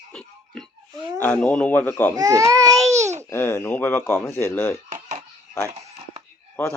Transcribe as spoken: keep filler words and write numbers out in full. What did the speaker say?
อ่าหนูหนูไปประกอบให้เสร็จ เออหนูไปประกอบให้เสร็จเลย ไป พ่อ